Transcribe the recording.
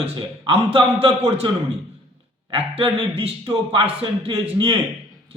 আমতা আমতা করছেন উনি। একটা নির্দিষ্ট পার্সেন্টেজ নিয়ে।